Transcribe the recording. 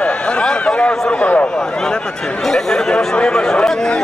करवाओ, शुरू करवाओ। लेकिन कुश्ती में।